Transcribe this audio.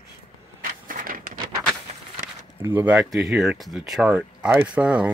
We go back to here to the chart. I found